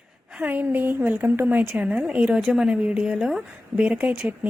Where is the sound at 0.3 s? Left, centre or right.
Right.